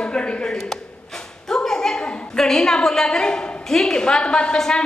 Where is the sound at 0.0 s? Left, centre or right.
Left.